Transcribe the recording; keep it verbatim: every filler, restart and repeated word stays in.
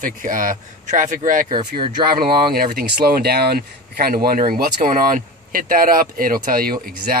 Uh, traffic wreck, or if you're driving along and everything's slowing down, you're kind of wondering what's going on, hit that up. It'll tell you exactly.